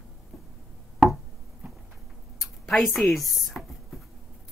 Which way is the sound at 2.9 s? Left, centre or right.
Centre.